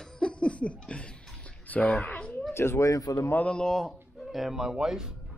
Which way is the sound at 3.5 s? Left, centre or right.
Centre.